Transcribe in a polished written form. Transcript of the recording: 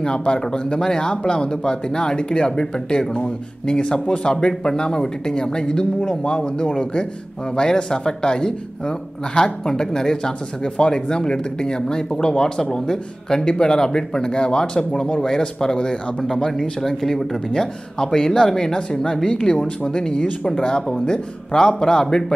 ஆப்பாக இருக்கட்டும், இந்த மாதிரி ஆப்லாம் வந்து பார்த்தீங்கன்னா அடிக்கடி அப்டேட் பண்ணிட்டே இருக்கணும். நீங்கள் சப்போஸ் அப்டேட் பண்ணாமல் விட்டுட்டீங்க அப்படின்னா இது மூலமாக வந்து உங்களுக்கு வைரஸ் அஃபெக்ட் ஆகி ஹேக் பண்ணுறதுக்கு நிறைய சான்சஸ் இருக்குது. ஃபார் எக்ஸாம்பிள் எடுத்துக்கிட்டிங்க அப்படின்னா இப்போ கூட வாட்ஸ்அப்பில் வந்து கண்டிப்பாக எல்லோரும் அப்டேட் பண்ணுங்கள், வாட்ஸ்அப் மூலமாக ஒரு வைரஸ் பரவுது அப்படின்ற மாதிரி நியூஸ் எல்லாம் கேள்விப்பட்டிருப்பீங்க. அப்போ எல்லாருமே என்ன செய்யணும்னா வீக்லி ஒன்ஸ் வந்து நீங்கள் யூஸ் பண்ணுற ஆப்பை வந்து ப்ராப்பராக அப்டேட்.